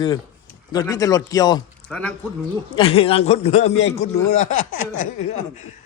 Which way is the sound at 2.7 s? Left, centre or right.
Centre.